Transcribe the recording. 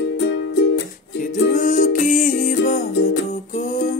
कि दिल की बातों को।